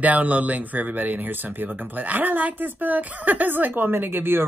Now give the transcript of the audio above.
Download link for everybody, and here's some people complain, I don't like this book. I was like, well, I'm going to give you a